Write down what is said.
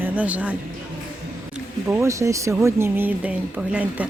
На жаль. Боже, сьогодні мій день. Погляньте.